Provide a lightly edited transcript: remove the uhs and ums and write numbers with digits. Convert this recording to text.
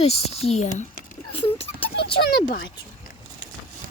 Щось є. Фу, я так нічого не бачу.